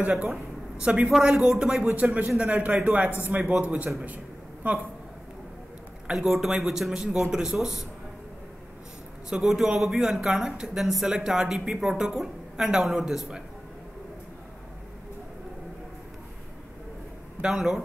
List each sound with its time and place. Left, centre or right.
0.7 s a man's voice: centre
6.1 s a woman's voice: centre
9.3 s a woman's voice: centre
17.4 s speech: centre